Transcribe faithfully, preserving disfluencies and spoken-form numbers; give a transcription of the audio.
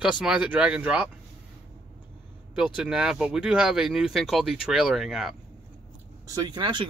Customize it, drag and drop. Built-in nav, but we do have a new thing called the trailering app. So you can actually